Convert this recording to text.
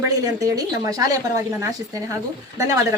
ಬೆಳೆಯಲಿ ಅಂತ ಹೇಳಿ ನಮ್ಮ ಶಾಲೆಯ ಪರವಾಗಿ ನಾನು ಆಶಿಸ್ತೇನೆ ಹಾಗೂ ಧನ್ಯವಾದಗಳು.